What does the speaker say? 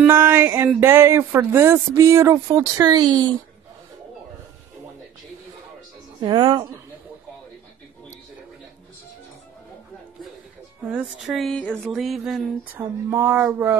Night and day for this beautiful tree. Yep. This tree is leaving tomorrow.